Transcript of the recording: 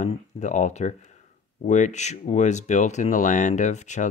the altar, which was built in the land of